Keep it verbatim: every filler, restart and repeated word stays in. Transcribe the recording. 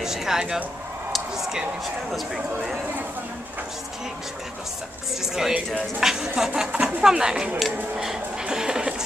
Chicago. Just kidding. Chicago's pretty cool, yeah. Just kidding. Chicago sucks. Just No, it kidding. doesn't. I'm from there.